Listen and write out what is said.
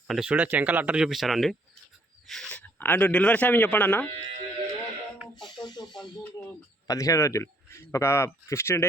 అంటే చూడొచ్చు, వెనకాల అట్టర్ చూపిస్తారండి. అండ్ డెలివరీ సమయం చెప్పండి అన్న. 15 రోజులు. 15 రోజులు, ఒక 15.